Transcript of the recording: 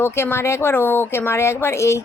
ওকে মারে একবার, ও ওকে মারে একবার, এই।